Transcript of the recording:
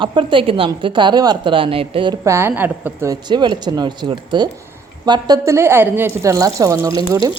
അപ്പോഴത്തേക്ക് നമുക്ക് കറി വറുത്തിടാനായിട്ട് ഒരു പാൻ അടുപ്പത്ത് വെച്ച് വെളിച്ചെണ്ണ ഒഴിച്ച് കൊടുത്ത് വട്ടത്തിൽ അരിഞ്ഞു വെച്ചിട്ടുള്ള ചുവന്നുള്ളിയും കൂടി.